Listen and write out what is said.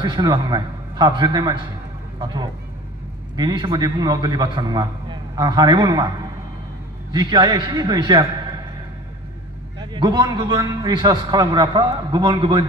सोलोंहांनाय हाबजेननाय मानसि बाथौआव। बेनि सोमोन्दै बुंनांगौ गोरलै बाथ्रा नङा, आं हानायबो नङा। जिखि हायो एसे होनोसै आं। गुबुन गुबुन रिसार्च खालामग्राफ्रा गुबुन गुबुन।